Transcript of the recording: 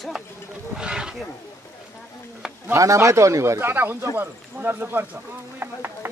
खानामै त अनिवार्य। हुन्छ बरु उनीहरूले गर्छ।